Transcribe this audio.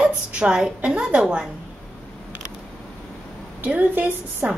Let's try another one. Do this sum.